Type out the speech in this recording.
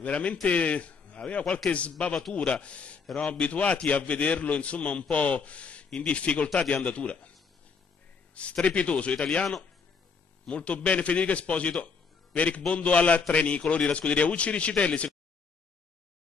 Veramente aveva qualche sbavatura, eravamo abituati a vederlo insomma un po' in difficoltà di andatura. Strepitoso italiano, molto bene Federico Esposito, Eric Bondo alla treni, i colori della scuderia Ucci Riccitelli.